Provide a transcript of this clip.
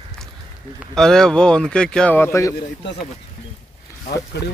अरे वो उनके क्या हुआ था कि इतना सा बच्चा आप खड़े।